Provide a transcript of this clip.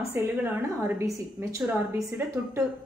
ആ സെല്ലുകളാണ് RBC, mature RBCയുടെ തൊട്ട്